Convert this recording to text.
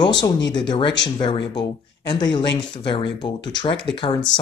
Also need a direction variable and a length variable to track the current